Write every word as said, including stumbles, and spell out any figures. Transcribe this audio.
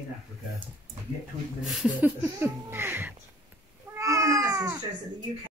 In Africa have yet to administer a single shot. Our analysis shows that the U K.